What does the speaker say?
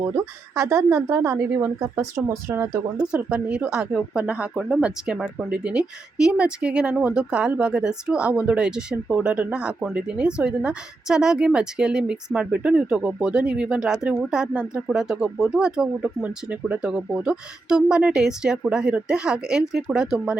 ಅದಾದ ನಂತರ ನಾನಿಲ್ಲಿ 1 ಕಪ್ಪಷ್ಟು ಮೊಸರನ್ನ ತೊಗೊಂಡು ಸ್ವಲ್ಪ ನೀರು ಹಾಗೆ ಉಪ್ಪನ್ನು ಹಾಕ್ಕೊಂಡು ಮಜ್ಜಿಗೆ ಮಾಡ್ಕೊಂಡಿದ್ದೀನಿ. ಈ ಮಜ್ಜಿಗೆಗೆ ನಾನು ಒಂದು ಕಾಲು ಭಾಗದಷ್ಟು ಆ ಒಂದು ಡೈಜೆಷನ್ ಪೌಡರನ್ನು ಹಾಕ್ಕೊಂಡಿದ್ದೀನಿ. ಸೊ ಇದನ್ನು ಚೆನ್ನಾಗಿ ಮಜ್ಜಿಗೆಯಲ್ಲಿ ಮಿಕ್ಸ್ ಮಾಡಿಬಿಟ್ಟು ನೀವು ತೊಗೋಬೋದು. ನೀವು ಇವನ್ ರಾತ್ರಿ ಊಟ ಆದ ನಂತರ ಕೂಡ ತೊಗೋಬೋದು ಅಥವಾ ಊಟಕ್ಕೆ ಮುಂಚೆಯೇ ಕೂಡ ತೊಗೋಬೋದು. ತುಂಬಾ ಟೇಸ್ಟಿಯಾಗಿ ಕೂಡ ಇರುತ್ತೆ, ಹಾಗೆ ಹೆಲ್ತ್ಗೆ ಕೂಡ ತುಂಬಾ.